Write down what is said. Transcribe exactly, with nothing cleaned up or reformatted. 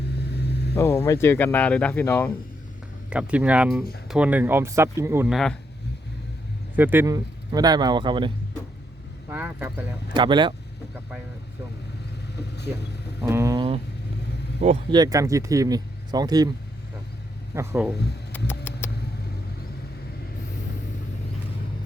โอ้ไม่เจอกันนานเลยนะพี่น้อง กับทีมงานทัวร์หนึ่งออมทรัพย์อิงอุ่นนะฮะเซยตินไม่ได้มาวะครับวันนี้ มากลับไปแล้ว กลับไปแล้ว กลับไปช่วงเที่ยง อ๋อโอ้แยกกันกี่ทีมนี่สองทีม ครับ โอ้โห